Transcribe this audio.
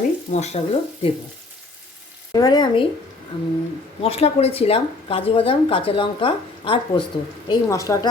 আমি মশলাগুলো দেব। এবারে আমি মশলা করেছিলাম কাজু বাদাম, কাঁচা লঙ্কা আর পোস্ত। এই মশলাটা।